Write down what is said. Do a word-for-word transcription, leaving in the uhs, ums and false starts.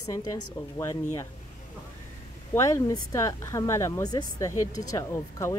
Sentence of one year. While Mister Hamala Moses, the head teacher of Kawe